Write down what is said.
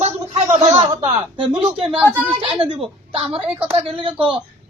তুমি খাইবা ভালো কথা। তা মিষ্টি আমি আনছি, মিষ্টি এনে দিব। তা আমার এই কথা গেলে ক।